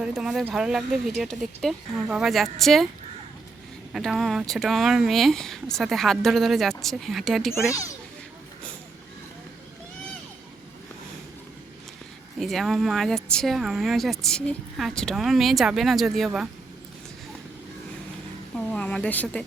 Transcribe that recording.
তোমাদের ভালো লাগবে ভিডিওটা দেখতে। আমার বাবা যাচ্ছে, এটা আমার ছোটো মামার মেয়ে, ওর সাথে হাত ধরে ধরে যাচ্ছে হাঁটি হাঁটি করে। এই যে আমার মা যাচ্ছে, আমিও যাচ্ছি। আর ছোটো আমার মেয়ে যাবে না যদিও বা, ও আমাদের সাথে।